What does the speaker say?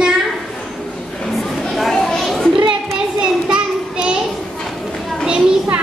Representante de mi familia.